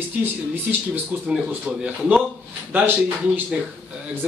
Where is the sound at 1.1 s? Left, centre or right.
Centre.